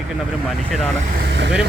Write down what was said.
മനുഷ്യരാണ്. ഇവരും.